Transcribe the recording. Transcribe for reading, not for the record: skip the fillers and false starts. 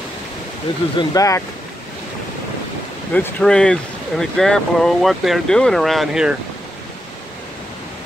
This is in back. This tree is an example of what they're doing around here.